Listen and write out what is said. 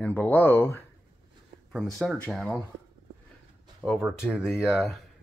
And below, from the center channel over to the